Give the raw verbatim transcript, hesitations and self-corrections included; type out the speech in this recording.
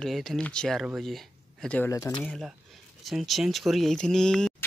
ଯାଇଥିନି ଚାରି ବଜେ, ହେତେବେଲେ ତ ନାଇଁ ହେଲା। ଏଛେନ୍ ଚେଞ୍ଜ କରି ଯାଇଥିନି।